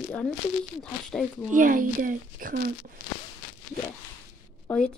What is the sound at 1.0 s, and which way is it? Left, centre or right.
Speech, centre.